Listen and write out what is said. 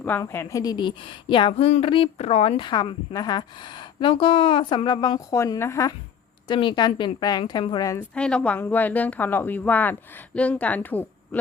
วางแผนให้ดีๆ อย่าเพิ่งรีบร้อนทำนะคะ แล้วก็สำหรับบางคนนะคะ จะมีการเปลี่ยนแปลง temperance ให้ระวังด้วยเรื่องทะเลาะวิวาท เรื่องการถูก